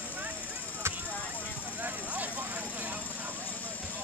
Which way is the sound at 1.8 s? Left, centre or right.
Right.